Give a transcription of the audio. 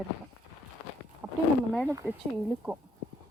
இருக்கும். அப்படியே நம்ம மேலே வச்சு இழுக்கும்.